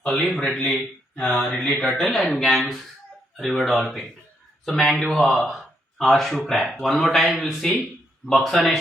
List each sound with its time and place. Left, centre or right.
0.1 s speech: centre
1.1 s mantra: centre
1.5 s speech: centre